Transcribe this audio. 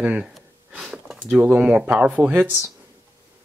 And do a little more powerful hits.